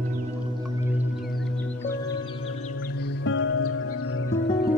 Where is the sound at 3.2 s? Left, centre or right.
Left.